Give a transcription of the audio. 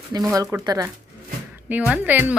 ನಿಮಗೆ ಹೊಲ್ಕೊಡ್ತಾರ. ನೀವು ಅಂದ್ರೆ ಏನು?